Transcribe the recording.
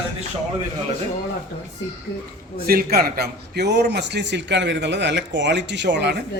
അതിന്റെ ഷോൾ വരുന്നുള്ളത് സിൽക്കാണ് കേട്ടോ. Pure muslin സിൽക്കാണ് വരുന്നുള്ളത്. നല്ല ക്വാളിറ്റി ഷോളാണ്.